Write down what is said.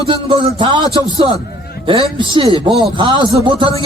모든 것을 다 접수한 MC, 뭐 가수 못하는 게.